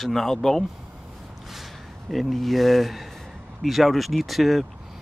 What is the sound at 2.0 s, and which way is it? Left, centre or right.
Speech, centre.